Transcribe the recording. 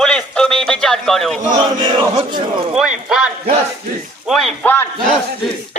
Police, তুমি বিচার করো। We want justice. We want justice.